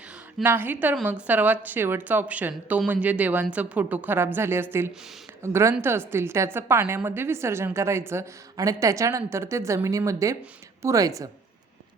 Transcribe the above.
नाही तर मग सर्वात शेवटचा ऑप्शन तो म्हणजे देवांचं फोटो खराब झाले असतील, ग्रंथ असतील, त्याचं पाण्यामध्ये विसर्जन करायचं आणि त्याच्यानंतर ते जमिनीमध्ये पुरायचं.